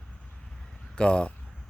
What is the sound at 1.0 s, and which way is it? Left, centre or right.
Speech, centre.